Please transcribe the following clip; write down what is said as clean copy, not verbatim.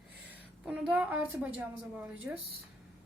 Bunu da artı bacağımıza bağlayacağız.